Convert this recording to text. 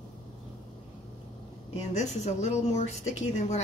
And this is a little more sticky than what